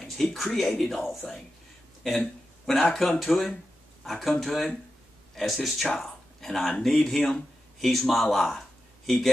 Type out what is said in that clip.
He created all things. And when I come to Him, I come to Him as His child. And I need Him. He's my life. He gave